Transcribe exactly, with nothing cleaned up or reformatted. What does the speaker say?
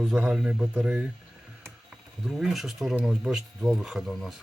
Загальної батареї. В другу, іншу сторону, ось бачите, два виходи у нас.